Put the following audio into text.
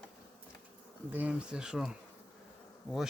Дивимося, що.